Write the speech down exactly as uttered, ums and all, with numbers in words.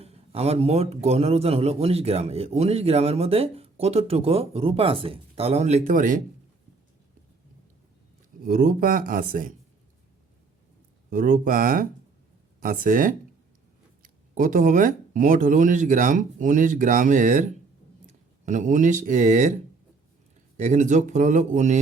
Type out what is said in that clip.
আমার মোট গহনার ওজন হলো উনিশ গ্রাম। এই উনিশ গ্রামের মধ্যে কতটুকু রূপা আছে? তাহলে আমরা লিখতে পারি রূপা আছে, রূপা আছে কত হবে? মোট হলো উনিশ গ্রাম, উনিশ গ্রামের মানে উনিশ এর এখানে যোগফল হলো উনিশ।